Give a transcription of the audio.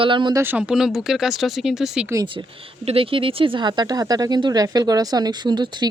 গলার মধ্যে সম্পূর্ণ বুকের কাজটা হচ্ছে কিন্তু সিকুয়েন্সের। একটু দেখিয়ে দিচ্ছি যে হাতাটা কিন্তু র্যাফেল করা আছে, অনেক সুন্দর থ্রি।